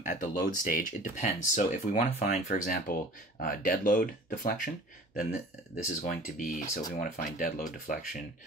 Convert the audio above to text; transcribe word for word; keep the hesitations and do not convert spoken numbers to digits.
At the load stage, it depends. So if we want to find, for example, uh, dead load deflection, then th this is going to be, so if we want to find dead load deflection,